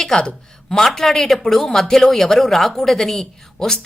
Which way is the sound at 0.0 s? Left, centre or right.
Centre.